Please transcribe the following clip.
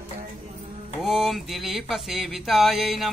ఓం దిలీప సేవితాయై నమః.